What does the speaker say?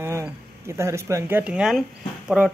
Nah, kita harus bangga dengan produk.